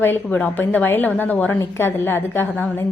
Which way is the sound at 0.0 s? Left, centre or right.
Left.